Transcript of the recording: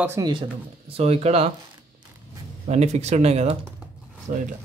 Boxing చేసేద్దాం. So ఇక్కడ అన్నీ ఫిక్స్డ్ ఉన్నాయి కదా. సో ఇట్లా.